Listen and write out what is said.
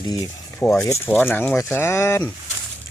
ดี พ้อเห็ดเผาะหนังว่าซั่น